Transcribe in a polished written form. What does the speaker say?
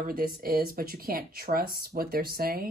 This is, but you can't trust what they're saying.